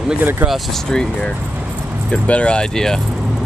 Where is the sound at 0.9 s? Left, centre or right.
Centre.